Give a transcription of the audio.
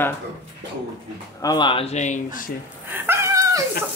Olha lá, gente.